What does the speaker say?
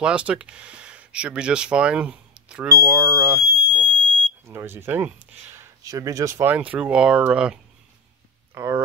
Plastic. Should be just fine through our noisy thing. Should be just fine through our